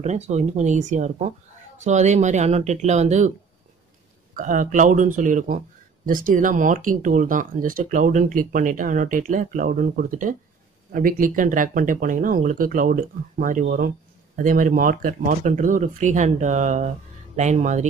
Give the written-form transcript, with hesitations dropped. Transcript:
So இன்னும் கொஞ்சம் ஈஸியாக இருக்கும். ஸோ அதே மாதிரி அனோட்டேட்டில் வந்து க்ளவுடுன்னு சொல்லியிருக்கும். ஜஸ்ட் இதெல்லாம் மார்க்கிங் டூல் தான். ஜஸ்ட்டு க்ளவுடுன்னு கிளிக் பண்ணிவிட்டு அனோட்டேட்டில் க்ளவுடுன்னு கொடுத்துட்டு அப்படியே click and track பண்ணிட்டே போனீங்கன்னா உங்களுக்கு க்ளவுடு மாதிரி வரும். அதே மாதிரி மார்க்கர்ன்றது ஒரு free hand line மாதிரி.